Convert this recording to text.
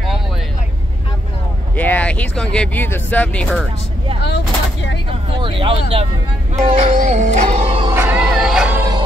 All the way in. Yeah, he's going to give you the 70 hertz. Oh, fuck yeah. He gonna 40, I would never.